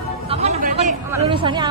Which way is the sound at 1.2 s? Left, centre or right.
Centre.